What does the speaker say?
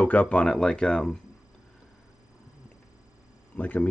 Up on it like a